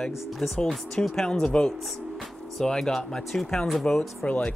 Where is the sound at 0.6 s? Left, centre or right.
Centre.